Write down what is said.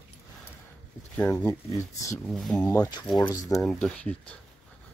It's much worse than the heat.